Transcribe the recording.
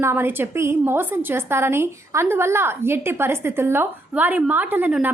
చెప్పి మోసం చేస్తారని, అందువల్ల ఎట్టి పరిస్థితుల్లో వారి మాటలను